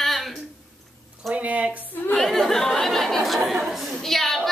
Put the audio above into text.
Kleenex. Yeah.